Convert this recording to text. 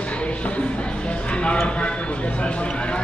Chiropractor was the best thing I ever.